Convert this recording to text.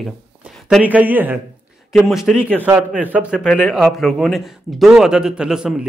तरीका ये है कि मुश्तरी के साथ में सबसे पहले आप लोगों ने 2 अदद तलसम।